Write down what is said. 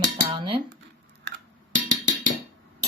Сметани.